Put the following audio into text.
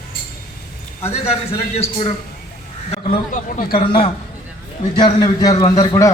అదే దాన్ని సెలెక్ట్ చేసుకోవడం. ఇక్కడున్న విద్యార్థిని విద్యార్థులందరికీ కూడా.